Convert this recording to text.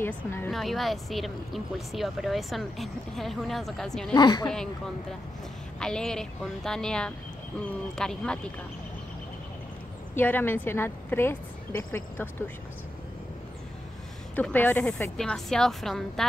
Es una virtud. No, iba a decir impulsiva, pero eso en algunas ocasiones me juega en contra. Alegre, espontánea, carismática. Y ahora menciona tres defectos tuyos. Tus peores defectos. Demasiado frontal.